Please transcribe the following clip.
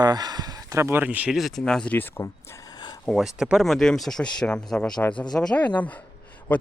Треба було раніше різати на зрізку. Ось, тепер ми дивимося, що ще нам заважає. Заважає нам.